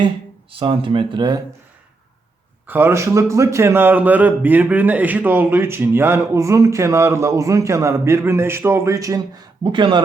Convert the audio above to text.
Santimetre. Karşılıklı kenarları birbirine eşit olduğu için, yani uzun kenarla uzun kenar birbirine eşit olduğu için bu kenar